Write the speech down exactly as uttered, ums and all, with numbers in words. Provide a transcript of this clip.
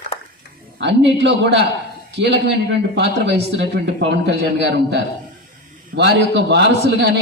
అన్నిట్లో కూడా కీలకమైనటువంటి పాత్ర వహిస్తున్నటువంటి పవన్ కళ్యాణ్ గారు ఉంటారు. వారి యొక్క వారసులుగానే.